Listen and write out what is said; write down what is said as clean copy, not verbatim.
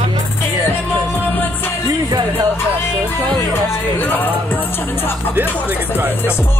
Yeah, you be driving hella fast, so it's probably estimated a lot less than that. This nigga drives.